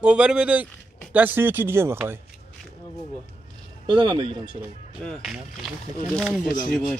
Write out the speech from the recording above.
قوه رو بده دست یکی دیگه می‌خوای. بابا. بده من بگیرم چرا. نه.